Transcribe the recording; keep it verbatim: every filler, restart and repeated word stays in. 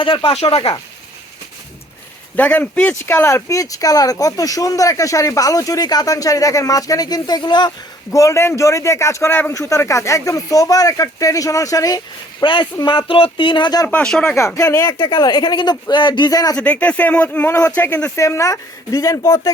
হাজার পাঁচশো টাকা। দেখেন, peach colour, peach colour, কত সুন্দর একটা শাড়ি, বালুচুরি কাতান শাড়ি। দেখেন, মাঝখানে কিন্তু এগুলো গোল্ডেন জরি দিয়ে কাজ করা এবং সুতার কাজ, একদম সোবার একটা ট্রেডিশনাল শাড়ি। প্রাইস মাত্র তিন হাজার পাঁচশো টাকা। এখানে একটা কালার, এখানে কিন্তু ডিজাইন আছে, দেখতে সেম মনে হচ্ছে কিন্তু সেম না ডিজাইন প্রত্যেক।